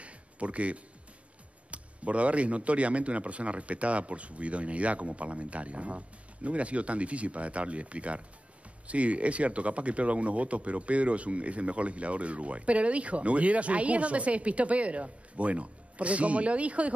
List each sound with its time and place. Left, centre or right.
0.0 s music: right
1.7 s speech: right